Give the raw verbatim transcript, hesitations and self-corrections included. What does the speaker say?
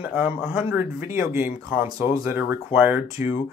Um, a hundred video game consoles that are required to